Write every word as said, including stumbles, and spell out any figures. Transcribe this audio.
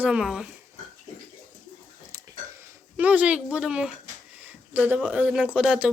Замало. Ну, вже як будемо додава- накладати.